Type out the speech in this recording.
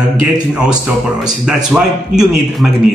getting osteoporosis. That's why you need magnesium.